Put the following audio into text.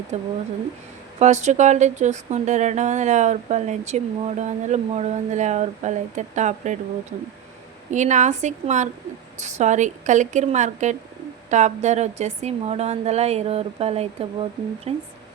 అయితే పోతుంది. First quality చూసుకుంటే 250 రూపాయల నుంచి 300, 350 రూపాయలు అయితే టాప్ రేట్ పోతుంది. ఈ నాసిక్ కలికిరి మార్కెట్ టాప్ ధర వచ్చేసి 320 రూపాయలు అయితే పోతుంది ఫ్రెండ్స్.